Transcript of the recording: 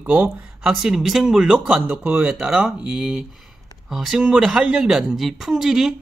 있고, 확실히 미생물 넣고 안 넣고에 따라 이 식물의 활력이라든지 품질이